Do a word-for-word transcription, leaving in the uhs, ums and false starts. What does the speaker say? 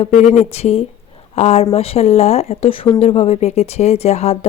পেরে নিচ্ছি। আর মাশাল্লাহ এত সুন্দরভাবে পেকেছে যে হাত।